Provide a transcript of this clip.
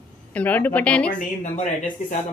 Embroidery दुपट्टा है। Name, number, address के साथ।